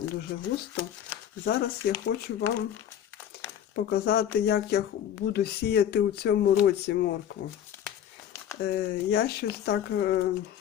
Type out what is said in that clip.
Дуже густо. Зараз я хочу вам показати, як я буду сіяти у цьому році моркву. Я щось так.